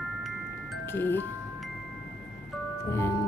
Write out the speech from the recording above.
Okay. Then